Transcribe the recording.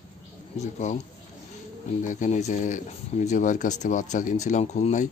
এই যে পাও দেখেন, এই যে আমি যে বাড়ির কাছ থেকে বাচ্চা কিনছিলাম খুলনায়।